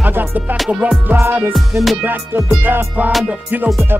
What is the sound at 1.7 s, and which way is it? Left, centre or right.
Music, right.